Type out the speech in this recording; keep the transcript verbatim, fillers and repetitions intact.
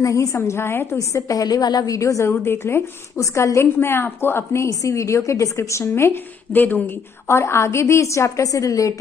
नहीं समझा है तो इससे पहले वाला वीडियो जरूर देख लें, उसका लिंक मैं आपको अपने इसी वीडियो के डिस्क्रिप्शन में दे दूंगी। और आगे भी इस चैप्टर से रिलेटेड।